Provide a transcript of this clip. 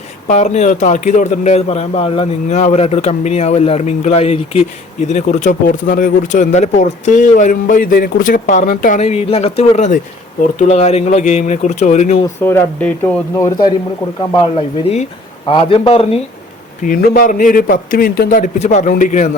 പറഞ്ഞ് താക്കീത് കൊടുത്തിട്ടുണ്ടായത് പറയാൻ പാടില്ല, നിങ്ങൾ അവരായിട്ടൊരു കമ്പനി ആവും, എല്ലാവരും മിങ്കിളായിരിക്കും, ഇതിനെക്കുറിച്ചോ പുറത്ത് നടക്കെ കുറിച്ചോ എന്തായാലും പുറത്ത് വരുമ്പോൾ ഇതിനെക്കുറിച്ചൊക്കെ പറഞ്ഞിട്ടാണ് ഈ വീടിനകത്ത് വിടുന്നത്. പുറത്തുള്ള കാര്യങ്ങളോ ഗെയിമിനെ കുറിച്ചോ ഒരു ന്യൂസോ ഒരു അപ്ഡേറ്റോ ഒന്നും ഒരു തരിയും കൂടി കൊടുക്കാൻ പാടില്ല. ഇവർ ആദ്യം പറഞ്ഞ് വീണ്ടും പറഞ്ഞ് ഒരു 10 മിനിറ്റ് എന്തോ അടുപ്പിച്ച് പറഞ്ഞുകൊണ്ടിരിക്കണ.